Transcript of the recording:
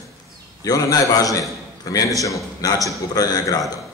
I ono najvažnije, promijenit ćemo način upravljanja gradom.